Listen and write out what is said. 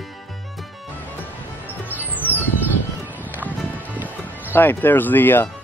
All right, there's the